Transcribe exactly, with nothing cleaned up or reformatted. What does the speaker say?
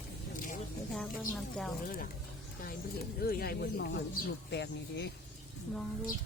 ไปทาเบิ่งน้ำเจ้า เด้อล่ะยายบ่เห็นเด้อยายบ่เห็น มองลูกแตกนี่ดิ มองดู